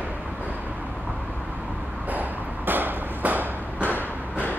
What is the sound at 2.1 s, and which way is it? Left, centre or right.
Ping, right.